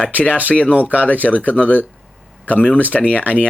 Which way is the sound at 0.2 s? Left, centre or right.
Left.